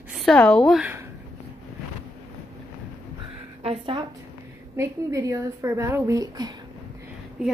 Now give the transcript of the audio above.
So I stopped making videos for about a week because